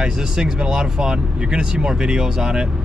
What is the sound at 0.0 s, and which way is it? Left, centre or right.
Speech, centre.